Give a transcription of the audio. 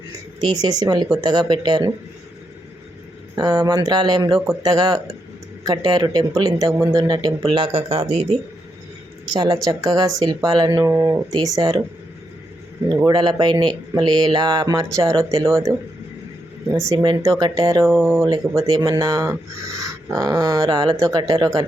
తీసేసి మళ్ళీ కొత్తగా పెట్టారు. మంత్రాలయంలో కొత్తగా కట్టారు టెంపుల్. ఇంతకు ముందు ఉన్న టెంపుల్ లాగా కాదు ఇది. చాలా చక్కగా శిల్పాలను తీశారు. గోడలపైనే మళ్ళీ ఎలా అమర్చారో తెలియదు. సిమెంట్తో కట్టారో లేకపోతే ఏమన్నా రాళ్ళతో కట్టారో.